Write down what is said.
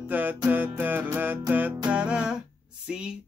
Da, da, da, da, da, da, da. C.